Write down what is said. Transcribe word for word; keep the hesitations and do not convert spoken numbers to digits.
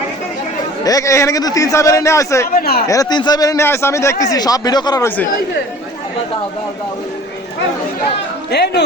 এ- এখানে কিন্তু তিন চার বেড়ে নেওয়া হয়েছে, এখানে তিন চার বেড়ে নেওয়া হয়েছে, আমি দেখতেছি সব ভিডিও করা রয়েছে।